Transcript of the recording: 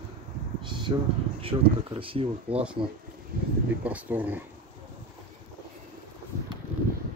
Все четко, красиво, классно и просторно.